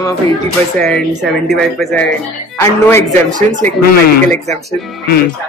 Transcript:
Of 80%, 75%, and no exemptions, like no medical exemption.